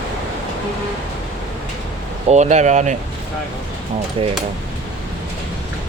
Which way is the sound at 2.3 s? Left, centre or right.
Right.